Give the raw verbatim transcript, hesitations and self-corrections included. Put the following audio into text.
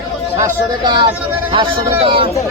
সাতশো টাকা, সাতশো টাকা।